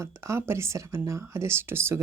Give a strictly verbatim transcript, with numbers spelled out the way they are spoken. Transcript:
ಆ ಪರಿಸರವನ್ನು ಅದೆಷ್ಟು ಸುಗ.